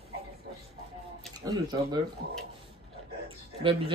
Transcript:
This is so good. Baby.